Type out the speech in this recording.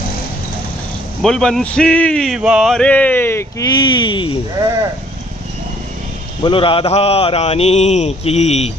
बोल बंसी वारे की, बोलो राधा रानी की।